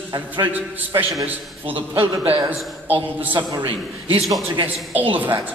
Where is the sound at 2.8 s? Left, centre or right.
Right.